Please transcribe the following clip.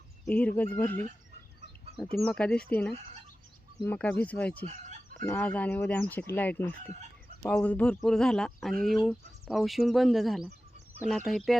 विहीर गच भरली. ती मका दिसते ना, ती मका भिजवायची. पण आज आणि उद्या आमच्याकडे लाईट नसते. पाऊस भरपूर झाला आणि पाऊस येऊन बंद झाला. पण आता हे.